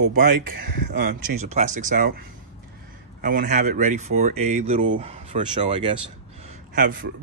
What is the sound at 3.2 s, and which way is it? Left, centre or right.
Speech, right.